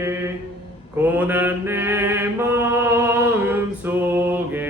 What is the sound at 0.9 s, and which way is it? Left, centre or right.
Mantra, centre.